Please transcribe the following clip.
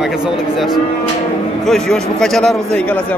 Aka, sog'ligingiz yaxshi. Xo'sh, yosh buqachalarimizdan ikkalasi ham.